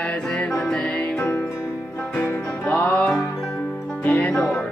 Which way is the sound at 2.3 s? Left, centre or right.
Left.